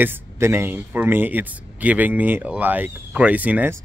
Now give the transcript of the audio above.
Is the name for me, it's giving me like craziness.